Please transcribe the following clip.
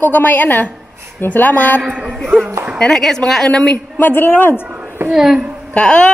Ko gamay ana. Salamat. Yan na guys, mga unami. Mads na Mads. Yeah. Kaon.